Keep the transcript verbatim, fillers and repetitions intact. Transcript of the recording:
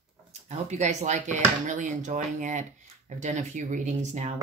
I hope you guys like it. I'm really enjoying it. I've done a few readings now.